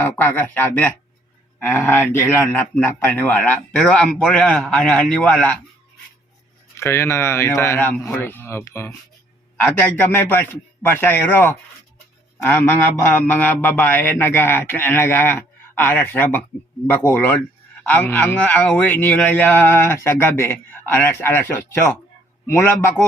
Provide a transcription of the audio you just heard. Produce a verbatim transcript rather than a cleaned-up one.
Kakasabi, ah, hindi lang nap, napaniwala. Pero ang pulis, ah, naniwala. Kaya nakakita. Naniwala ang pulis. Ah, opo. At ay kami pas, pasayro, ah, mga ba, mga babae naga naga aras sa Bak- Bacolod. Ang Mm. ang ang uwi nila ya, sa gabi alas alas otso. Mula Bacolod.